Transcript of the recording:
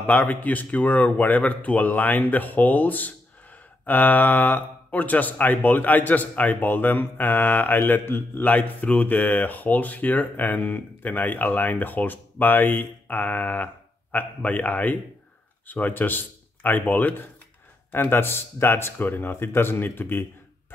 barbecue skewer or whatever to align the holes, or just eyeball it. I just eyeball them. I let light through the holes here, and then I align the holes by eye. So I just eyeball it, and that's good enough. It doesn't need to be